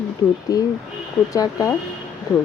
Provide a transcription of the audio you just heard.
ধুতির কোচাটা।